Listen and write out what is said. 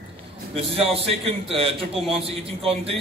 This is our second triple monster eating contest.